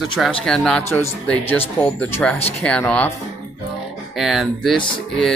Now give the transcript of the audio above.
The Trashcan nachos, they just pulled the trash can off. And this